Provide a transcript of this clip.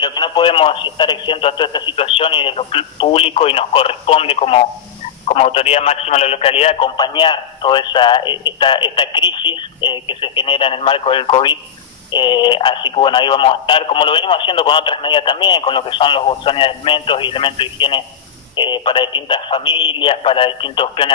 Pero que no podemos estar exentos a toda esta situación y de lo público, y nos corresponde como autoridad máxima de la localidad acompañar toda esta crisis que se genera en el marco del COVID. Así que bueno, ahí vamos a estar, como lo venimos haciendo con otras medidas también, con lo que son los bolsones de alimentos y elementos de higiene para distintas familias, para distintos peones.